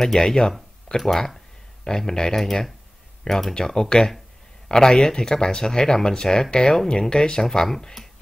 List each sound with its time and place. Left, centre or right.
0.0 s speech: centre
2.3 s speech: centre
6.5 s speech: left